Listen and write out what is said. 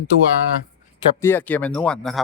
ตัว แคปเตี้ยเกียร์ manual นะครับ